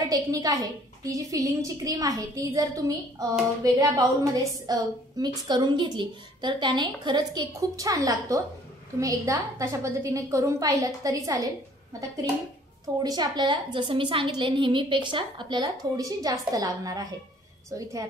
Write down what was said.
Technique आहे ती जी फिलिंगची cream आहे ती जर तुम्ही वेगळ्या बाउलमध्ये मिक्स करून घेतली तर त्याने खरंच केक खूप छान लागतो. तुम्ही एकदा तशा पद्धतीने करून पाहिलं तरी चालेल. आता क्रीम थोडीशी आपल्याला, जसं मी सांगितले नेहमीपेक्षा आपल्याला थोडीशी जास्त लागणार आहे. सो इथे.